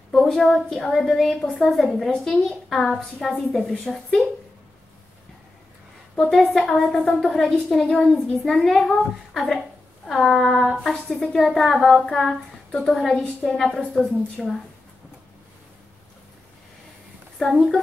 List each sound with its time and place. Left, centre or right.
0.1 s a woman's voice: centre
6.3 s a woman's voice: centre
6.6 s a woman's voice: centre
13.2 s a woman's voice: centre
13.6 s a woman's voice: centre
17.4 s a woman's voice: centre